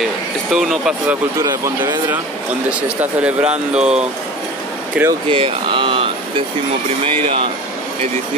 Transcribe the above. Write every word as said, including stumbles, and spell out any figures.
Estou no Pazo da Cultura de Pontevedra, onde se está celebrando, creo que a decimoprimeira edición.